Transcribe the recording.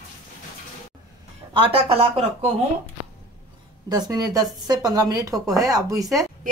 आटा कला को रखो हूँ 10 से 15 मिनट होको है। अब इसे।